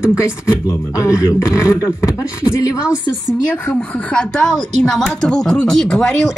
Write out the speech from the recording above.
Этом костюме. Главное, да, ребенка? Да, борщи. Заливался смехом, хохотал и наматывал круги. Говорил.